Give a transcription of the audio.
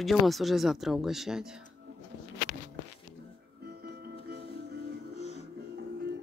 Идем вас уже завтра угощать.